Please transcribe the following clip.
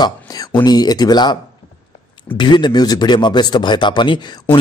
उनी यति बेला विभिन्न म्युजिक भिडियोमा व्यस्त भए तापनि।